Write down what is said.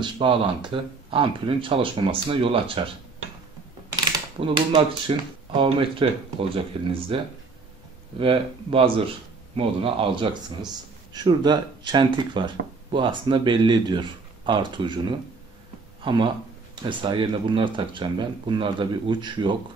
Bağlantı ampulün çalışmamasına yol açar. Bunu bulmak için avometre olacak elinizde ve buzzer moduna alacaksınız. Şurada çentik var. Bu aslında belli ediyor artı ucunu. Ama mesela yerine bunları takacağım ben. Bunlarda bir uç yok.